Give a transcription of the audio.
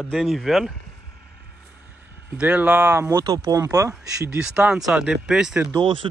De nivel de la motopompă și distanța de peste 200.